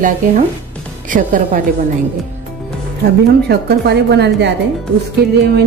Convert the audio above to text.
मिला के हम शक्करपारे बनाएंगे। अभी हम शक्करपारे बनाने जा रहे हैं। उसके लिए